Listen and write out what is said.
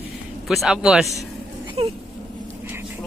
Push up, bos.